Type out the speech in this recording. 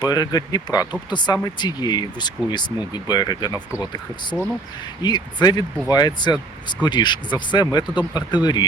Берега Дніпра, тобто саме тієї вузької смуги берега навпроти Херсону, і це відбувається, скоріш за все, методом артилерії.